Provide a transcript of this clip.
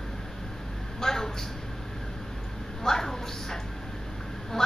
Маруся. Маруся.